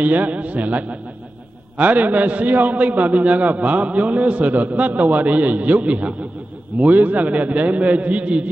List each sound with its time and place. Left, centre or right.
0.0 s a man's voice: right